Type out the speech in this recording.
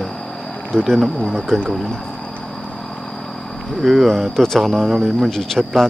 Ntug dej Naj U no kawg nkaus li na. Wb tuaj txog no zoo li muaj ntsis tshaib plab.